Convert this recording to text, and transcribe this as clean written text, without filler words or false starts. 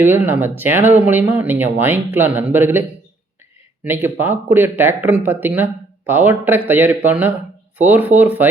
நம்ம சேனல் மூலிமா நீங்கள் வாங்கிக்கலாம் நண்பர்களே. இன்றைக்கி பார்க்கக்கூடிய டிராக்டர்னு பார்த்தீங்கன்னா பவர் ட்ராக் தயாரிப்பான 445.